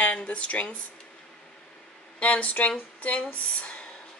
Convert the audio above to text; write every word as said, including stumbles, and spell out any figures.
And the strings and strengthens.